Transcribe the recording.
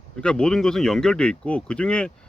그러니까 모든 것은 연결돼 있고 그 중에